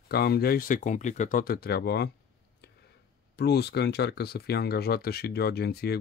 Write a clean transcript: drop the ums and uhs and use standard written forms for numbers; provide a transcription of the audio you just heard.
Cam de aici se complică toată treaba. Plus că încearcă să fie angajată și de o agenție.